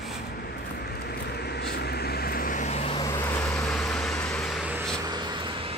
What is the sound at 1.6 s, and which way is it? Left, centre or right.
Vehicle, left.